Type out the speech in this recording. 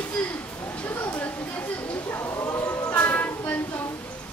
就是我们的时间是5小时8分钟。